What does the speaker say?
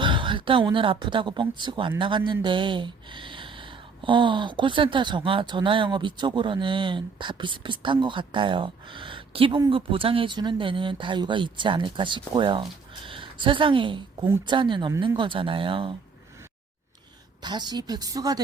일단 오늘 아프다고 뻥치고 안 나갔는데 콜센터 전화 영업 이쪽으로는 다 비슷비슷한 것 같아요. 기본급 보장해주는 데는 다 이유가 있지 않을까 싶고요. 세상에 공짜는 없는 거잖아요. 다시 백수가.